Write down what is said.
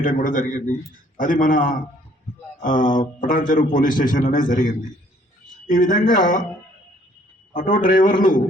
కూడా జరిగింది. అది మన పటాన్చెరు పోలీస్ స్టేషన్లోనే జరిగింది. ఈ విధంగా ఆటో డ్రైవర్లు.